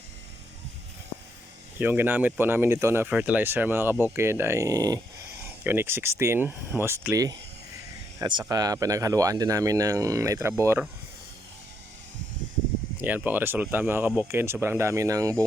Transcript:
Yung ginamit po namin dito na fertilizer, mga kabukid, ay Unique 16 mostly. At saka pinaghaluan din namin ng Nitrabor. Yan po ang resulta, mga kabukid. Sobrang dami ng bunga.